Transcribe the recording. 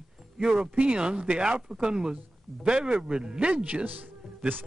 Europeans, the African was very religious.